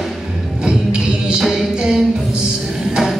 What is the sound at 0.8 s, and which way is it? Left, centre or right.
Music, centre.